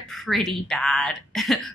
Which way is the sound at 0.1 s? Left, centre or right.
Centre.